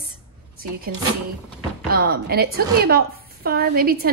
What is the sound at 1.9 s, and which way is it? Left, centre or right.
A woman's voice, right.